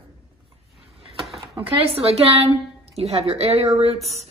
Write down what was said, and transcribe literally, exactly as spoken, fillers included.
Okay, so again, you have your area roots.